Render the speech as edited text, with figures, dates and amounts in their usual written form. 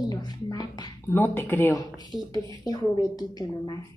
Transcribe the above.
Y los mata. No te creo. Sí, pero este juguetito nomás.